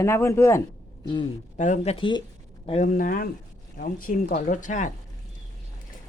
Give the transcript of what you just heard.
นะเพื่อนๆเติมกะทิ เติมน้ำลองชิมก่อนรสชาติ